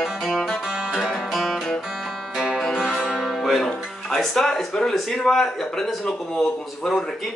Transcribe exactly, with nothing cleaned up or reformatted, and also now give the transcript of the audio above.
Bueno, ahí está, espero les sirva y apréndenselo como, como si fuera un requinto.